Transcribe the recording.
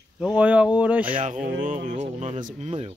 Yo'q, oyog'i o'rish. Oyog'i og'riq yo'q, unaqa narsa umuman yo'q.